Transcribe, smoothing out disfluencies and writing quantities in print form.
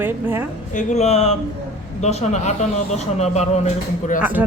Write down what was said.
Wait ভাইয়া? এগুলা 10 আনা, 8 আনা, 10 আনা, 12 আনা এরকম করে আছে।